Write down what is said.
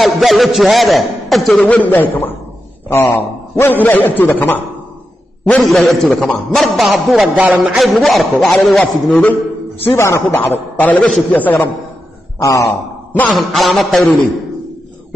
Gaal la jihaada agtooda weli Ilaahay kama ah, weli Ilaahay agtooda kama ah, weli Ilaahay agtooda kama ah. Marba hadduuba gaala nacayb lagu arko, waxaa la leeyahay waa fidnoobay, musiibaana ku dhacday, waana laga shakiya isaga dhanba. Ma ahan calaamad khayray leeyihi.